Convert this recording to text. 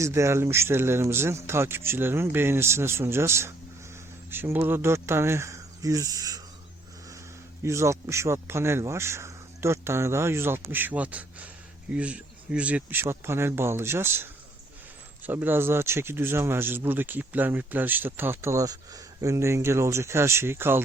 Siz değerli müşterilerimizin, takipçilerimin beğenisine sunacağız. Şimdi burada 4 tane 100 160 watt panel var. 4 tane daha 160 watt 100, 170 watt panel bağlayacağız. Sonra biraz daha çeki düzen vereceğiz. Buradaki ipler mipler, işte tahtalar, önde engel olacak her şeyi kaldı.